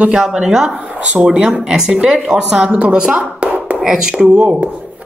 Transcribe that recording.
तो क्या बनेगा, सोडियम एसीटेट और साथ में थोड़ा सा H2O।